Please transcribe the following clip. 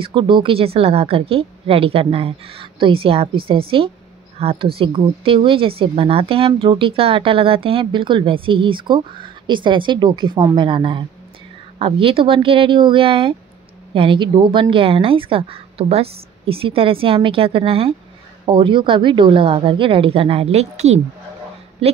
इसको डो के जैसा लगा करके रेडी करना है। तो इसे आप इस तरह से हाथों से गूंथते हुए जैसे बनाते हैं हम रोटी का आटा लगाते हैं, बिल्कुल वैसे ही इसको इस तरह से डो के फॉर्म में लाना है। अब ये तो बन के रेडी हो गया है, यानी कि डो बन गया है ना इसका। तो बस इसी तरह से हमें क्या करना है, ओरियो का भी डो लगा करके रेडी करना है। लेकिन।